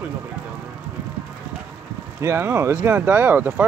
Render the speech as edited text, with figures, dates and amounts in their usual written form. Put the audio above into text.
Nobody's down there. Yeah, I know. It's gonna die out. The fire.